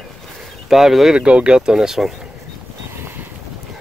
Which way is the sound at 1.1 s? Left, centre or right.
Right.